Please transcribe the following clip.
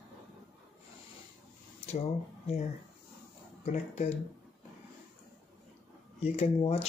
So there, connected. You can watch.